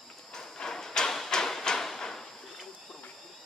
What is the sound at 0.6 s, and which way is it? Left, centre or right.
Hammer, centre.